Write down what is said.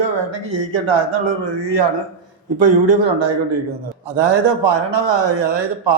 വേണ്ടെങ്കിൽ ജയിക്കണ്ട എന്നുള്ള രീതിയാണ് ഇപ്പോൾ UDFൽ ഉണ്ടായിക്കൊണ്ടിരിക്കുന്നത്. അതായത്.